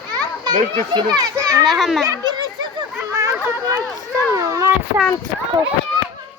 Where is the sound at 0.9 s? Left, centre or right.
Right.